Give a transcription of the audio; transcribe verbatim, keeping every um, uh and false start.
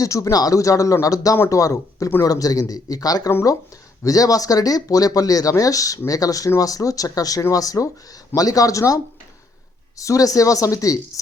చూపిన అడుగుజాడల్లో నడుద్దామంటూ వారు పిలుపునివ్వడం జరిగింది. ఈ కార్యక్రమంలో విజయభాస్కర్ రెడ్డి, పోలేపల్లి రమేష్, మేకల శ్రీనివాసులు, చెక్క శ్రీనివాసులు, మల్లికార్జున, సూర్యసేవా సమితి.